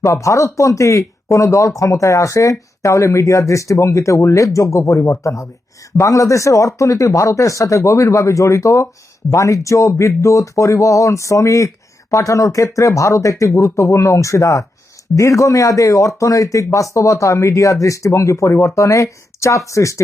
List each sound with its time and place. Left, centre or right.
0.0 s speech: left